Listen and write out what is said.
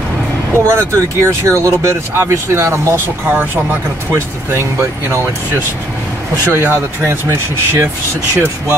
We'll run it through the gears here a little bit. It's obviously not a muscle car, so I'm not going to twist the thing, but you know, it's just, we'll show you how the transmission shifts. It shifts well.